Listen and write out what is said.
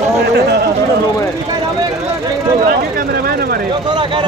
Cameraman हमारे।